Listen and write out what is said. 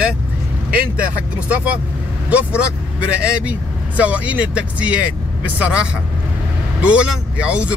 انت يا حاج مصطفى ضفرك برقابي سواقين التاكسيات بالصراحه دول يعوذ.